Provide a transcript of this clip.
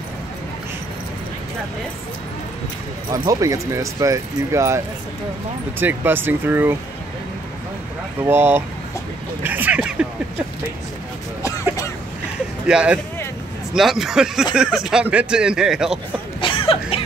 Is that mist? I'm hoping it's mist, but you got the tick busting through the wall. Yeah, it's not meant to inhale.